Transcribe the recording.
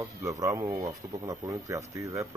Από την πλευρά μου, αυτό που έχω να πω είναι ότι αυτή η ιδέα.